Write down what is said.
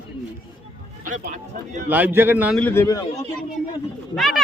Life jacket না নিলে দেবে না।